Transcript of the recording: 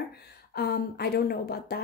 I don't know about that.